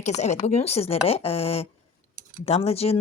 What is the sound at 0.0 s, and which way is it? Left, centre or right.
Speech, left.